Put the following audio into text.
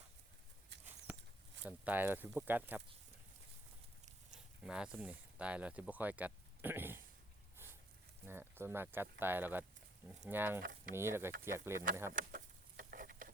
กันตายแล้วสิบ่กัดครับ หมาซุมนี่ตายแล้วสิบ่ค่อยกัด นะฮะส่วนมากกัดตายแล้วก็ ย่างหนีแล้วก็เกียกเล่นนะครับ